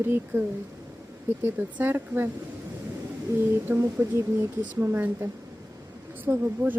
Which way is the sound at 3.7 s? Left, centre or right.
Right.